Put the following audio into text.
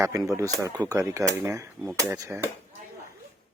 કાપીને બધું સરખું કરી કરીને મૂકે છે.